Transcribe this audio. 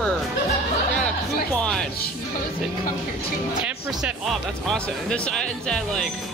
Got a coupon. 10% off. That's awesome. And this ends at like